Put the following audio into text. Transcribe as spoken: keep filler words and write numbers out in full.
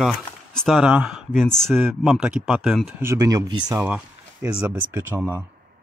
Stara, więc mam taki patent, żeby nie obwisała. Jest zabezpieczona.